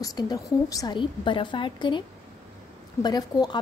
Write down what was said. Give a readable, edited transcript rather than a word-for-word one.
उसके अंदर खूब सारी बर्फ़ ऐड करें। बर्फ़ को आप